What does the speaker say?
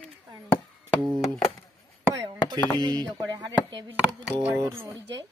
2 3 4।